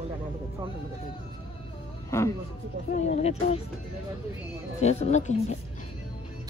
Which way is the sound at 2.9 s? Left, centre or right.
Left.